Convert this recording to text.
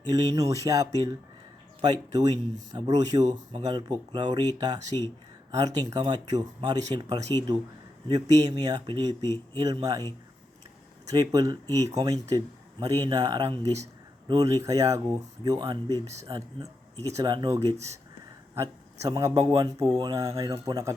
Elino Siapil, Fight to Win, Abrosio Magalpok, Laurita C., Arting Camacho, Maricel Parsido, Eufemia Felipe, Ilma E., Triple E Commented, Marina Arangis, Luli Cayago, Joan Bibbs, at Ikitsala Nuggets. At sa mga baguhan po na ngayon po.